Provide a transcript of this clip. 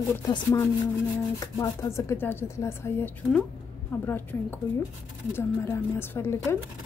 ተስማሚ የሆነ ቅባት አዘገጃጀት ላሳያችሁ ነው። አብራችሁን ቆዩ። መጀመሪያ የሚያስፈልገን